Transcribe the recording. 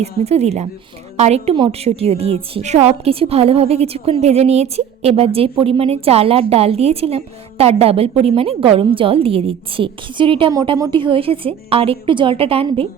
কিশমিশও দিলাম, আর একটু মটরশুঁটিও দিয়েছি। সব কিছু ভালোভাবে কিছুক্ষণ ভেজে নিয়েছি। এবার যে পরিমাণে চাল আর ডাল দিয়েছিলাম তার ডাবল পরিমাণে গরম জল দিয়ে দিচ্ছি। খিচুড়িটা মোটামুটি হয়ে এসেছে, আর একটু জলটা টানবে।